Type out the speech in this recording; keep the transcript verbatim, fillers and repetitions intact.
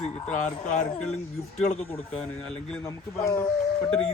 ഇത്ര ആർക്ക് ആർക്കെങ്കിലും ഗിഫ്റ്റുകളൊക്കെ കൊടുക്കാൻ, അല്ലെങ്കിൽ നമുക്ക് വേണ്ടപ്പെട്ട.